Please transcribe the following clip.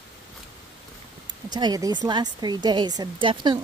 I tell you, these last 3 days have definitely